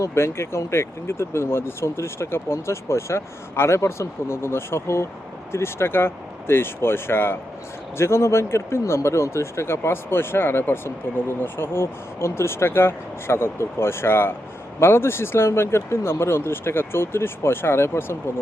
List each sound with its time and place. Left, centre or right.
0.0 s speech: left